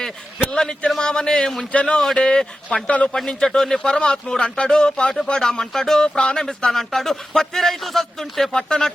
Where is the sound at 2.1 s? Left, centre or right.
Centre.